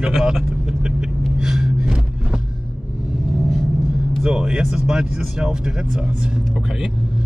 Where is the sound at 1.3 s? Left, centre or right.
Centre.